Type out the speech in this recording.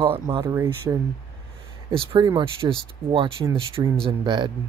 Call it moderation. It's pretty much just watching the streams in bed.